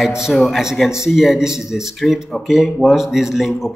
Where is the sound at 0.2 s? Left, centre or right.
Centre.